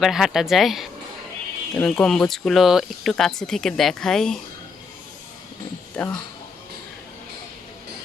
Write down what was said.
আবার হাঁটা যায়। তো আমি গম্বুজগুলো একটু কাছে থেকে দেখাই। তো।